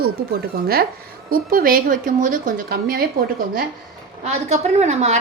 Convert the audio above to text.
உப்பு போட்டுக்கோங்க. உப்பு வேக வைக்கும் போது கொஞ்சம் கம்மியாகவே போட்டுக்கோங்க. அதுக்கப்புறம் நம்ம.